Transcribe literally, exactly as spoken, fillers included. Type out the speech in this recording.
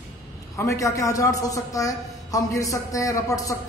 हमें क्या क्या हजार्ड्स हो सकता है, हम गिर सकते हैं, रपट सकते।